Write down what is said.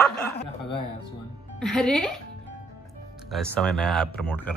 क्या हगा यार सुहानी। अरे इस समय नया ऐप प्रमोट कर।